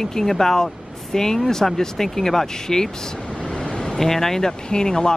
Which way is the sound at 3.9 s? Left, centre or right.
Centre.